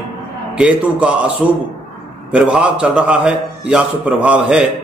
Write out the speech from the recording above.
केतु का अशुभ प्रभाव चल रहा है या शुभ प्रभाव है।